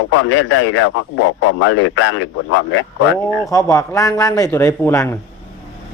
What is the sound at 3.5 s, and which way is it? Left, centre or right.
Speech, centre.